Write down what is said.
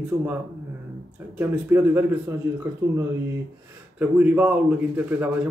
Insomma, che hanno ispirato i vari personaggi del cartoon, tra cui Rivaul, che interpretava, diciamo,